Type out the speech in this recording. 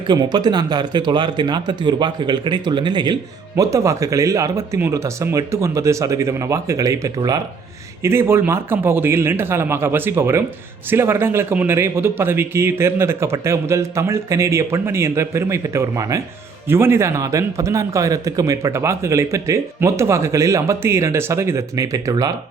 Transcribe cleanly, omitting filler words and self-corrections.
34,941 வாக்குகள் கிடைத்துள்ள நிலையில் மொத்த வாக்குகளில் 63.89% வாக்குகளை பெற்றுள்ளார். இதேபோல் மார்க்கம் பகுதியில் நீண்டகாலமாக வசிப்பவரும் சில வருடங்களுக்கு முன்னரே பொது பதவிக்கு தேர்ந்தெடுக்கப்பட்ட முதல் தமிழ் கனேடிய பெண்மணி என்ற பெருமை பெற்றவருமான யுவனிதாநாதன் 14,000க்கும் மேற்பட்ட வாக்குகளை பெற்று மொத்த வாக்குகளில் 52% பெற்றுள்ளார்.